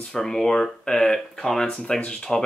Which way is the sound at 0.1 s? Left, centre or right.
Centre.